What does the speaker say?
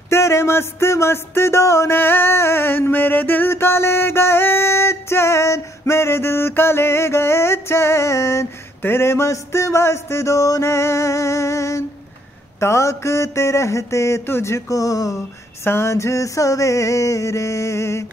तेरे मस्त मस्त दो नैन मेरे दिल का ले गए चैन, मेरे दिल का ले गए चैन, तेरे मस्त मस्त दो नैन। ताकते रहते तुझको सांझ सवेरे।